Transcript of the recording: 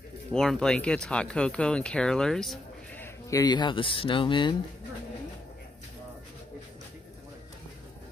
Warm blankets, hot cocoa, and carolers. Here you have the snowman.